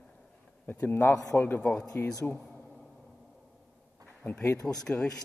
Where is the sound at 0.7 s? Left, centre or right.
Left.